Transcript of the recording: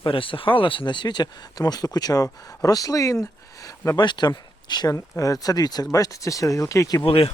Пересихало все на світі, тому що тут куча рослин. Вона, бачите, ще, це дивіться, бачите, ці всі гілки, які були.